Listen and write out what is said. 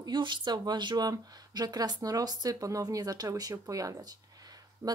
Już zauważyłam, że krasnorosty ponownie zaczęły się pojawiać.